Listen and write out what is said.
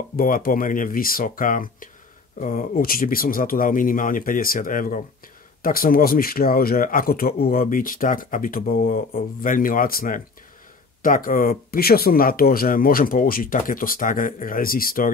Bola pomerne vysoká. Určite by som za to dal minimálne 50 eur. Tak som rozmýšľal, že ako to urobiť tak, aby to bolo veľmi lacné. Tak prišiel som na to, že môžem použiť takéto staré rezistory.